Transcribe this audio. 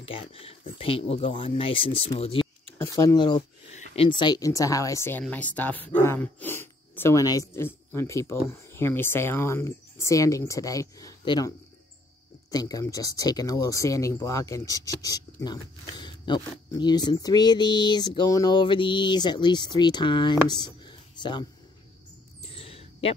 Get the paint will go on nice and smooth. A fun little insight into how I sand my stuff. So when people hear me say, oh, I'm sanding today, they don't think I'm just taking a little sanding block and no. Nope. I'm using 3 of these, going over these at least 3 times. So, yep.